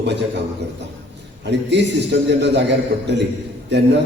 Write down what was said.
काम करता आनी ती सिस्टम जेन्ना जाग्यार पडटली तेन्ना.